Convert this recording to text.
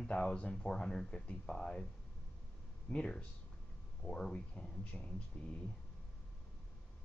1,455 meters. Or we can change the